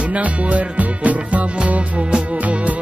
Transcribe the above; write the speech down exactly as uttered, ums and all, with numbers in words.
Un acuerdo, por favor.